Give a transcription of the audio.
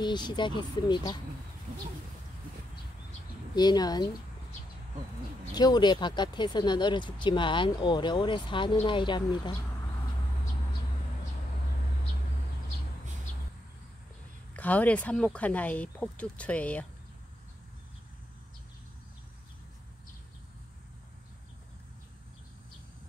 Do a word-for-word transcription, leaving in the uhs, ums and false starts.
시작했습니다. 얘는 겨울에 바깥에서는 얼어 죽지만 오래오래 사는 아이랍니다. 가을에 삽목한 아이 폭죽초예요.